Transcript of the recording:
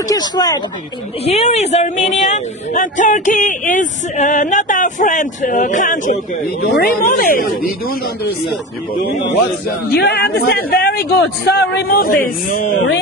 Turkish flag. Here is Armenia, and Turkey is not our friend country. Remove it. We don't understand. What's that? You understand very good. So remove this.